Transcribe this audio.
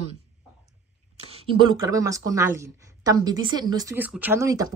involucrarme más con alguien. También dice, no estoy escuchando ni tampoco.